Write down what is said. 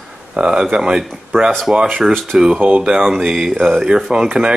I've got my brass washers to hold down the earphone connector.